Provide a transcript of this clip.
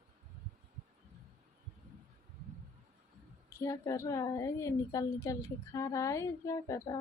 क्या कर रहा है ये, निकल निकल के खा रहा है, ये क्या कर रहा है?